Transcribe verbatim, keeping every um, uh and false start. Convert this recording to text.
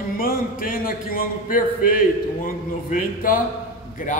Mantendo aqui um ângulo perfeito, um ângulo noventa graus.